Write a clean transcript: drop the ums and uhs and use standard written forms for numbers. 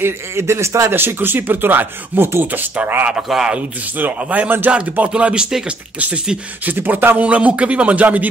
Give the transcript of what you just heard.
E delle strade a sei corsie per tornare. Ma tutta sta roba qua, vai a mangiare, ti porto una bistecca, se ti portavo una mucca viva mangiami di.